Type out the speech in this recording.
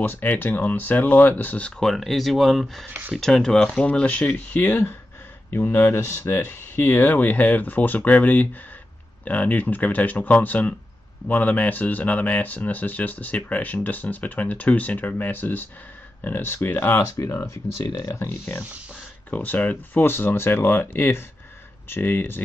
Force acting on the satellite. This is quite an easy one. If we turn to our formula sheet here, you'll notice that here we have the force of gravity, Newton's gravitational constant, one of the masses, another mass, and this is just the separation distance between the two center of masses, and it's squared r squared. I don't know if you can see that. I think you can. Cool. So forces on the satellite, F G is